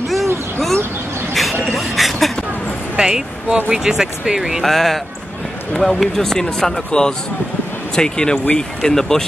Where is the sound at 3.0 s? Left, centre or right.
Centre.